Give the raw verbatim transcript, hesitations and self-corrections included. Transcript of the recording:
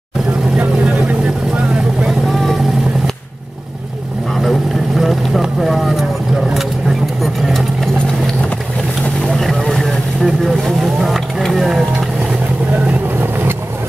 Máme úspěšně odstartováno, Černoušek útočí. Ve vodě čtyři osmdesát devět.